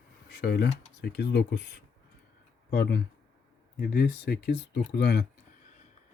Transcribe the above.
Şöyle 8 9. Pardon. 7 8 9 aynen.